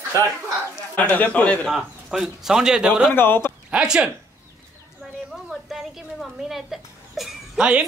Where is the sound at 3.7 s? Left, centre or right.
Centre.